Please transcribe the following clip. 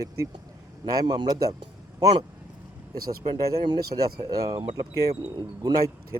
વ્યક્તિ નાયબ મામલતદાર પણ એ સસ્પેન્ડ થયા છે અને એમને સજા મતલબ કે ગુનાહિત.